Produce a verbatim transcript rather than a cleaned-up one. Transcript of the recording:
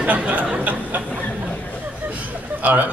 All right.